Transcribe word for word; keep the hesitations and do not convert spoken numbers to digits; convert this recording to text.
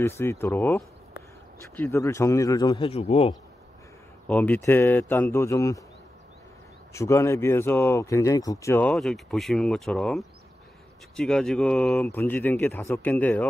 수 있도록 측지들을 정리를 좀 해주고, 어, 밑에 단도 좀 주간에 비해서 굉장히 굵죠. 저기 보시는 것처럼 측지가 지금 분지된 게 다섯 개인데요.